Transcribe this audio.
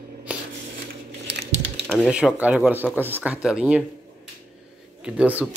A minha chocagem agora só com essas cartelinhas. Que deu super.